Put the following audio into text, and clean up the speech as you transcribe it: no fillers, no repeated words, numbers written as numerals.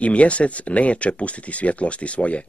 I mjesec neće pustiti svjetlosti svoje.